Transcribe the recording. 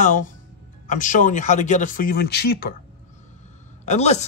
Now, I'm showing you how to get it for even cheaper. And listen.